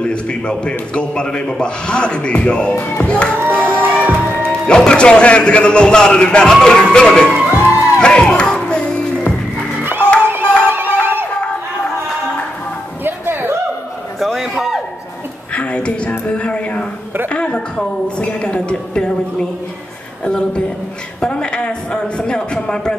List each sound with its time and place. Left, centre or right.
0.0 s speech: centre
3.5 s music: left
4.0 s music: right
4.5 s speech: centre
6.5 s music: centre
7.5 s music: left
8.0 s music: centre
9.8 s music: right
13.0 s a sound: right
14.2 s a sound: centre
15.5 s a sound: left
17.3 s a woman's voice: left
21.2 s a woman's voice: centre